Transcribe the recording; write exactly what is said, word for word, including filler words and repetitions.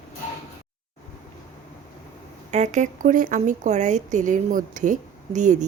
এক এক করে আমি কড়াইয়ের তেলের মধ্যে দিয়ে দিই।